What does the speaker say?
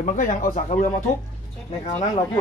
มันก็ยังเอาสากกระเบือมาทุบในคราวนั้นเราพูด